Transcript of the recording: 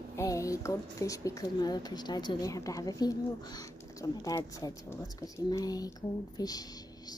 A goldfish because my other fish died, so they have to have a funeral. That's what my dad said, so let's go see my goldfish.